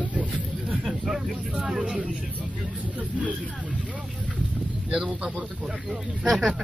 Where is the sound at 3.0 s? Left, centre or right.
Right.